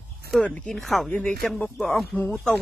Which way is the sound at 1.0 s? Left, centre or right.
Centre.